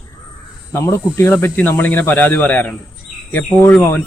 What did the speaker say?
നമ്മുടെ കുട്ടികളെ പറ്റി നമ്മളിങ്ങനെ പരാതി പറയാറുണ്ട്, എപ്പോഴും അവൻ.